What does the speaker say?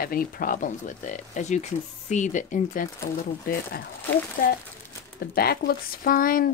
Have any problems with it. As you can see, the indent a little bit. I hope that the back looks fine.